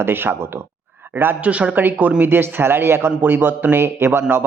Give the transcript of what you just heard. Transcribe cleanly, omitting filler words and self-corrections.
আপনাদের স্বাগত। রাজ্য সরকারি কর্মীদের স্যালারি অ্যাকাউন্ট পরিবর্তনে এবার।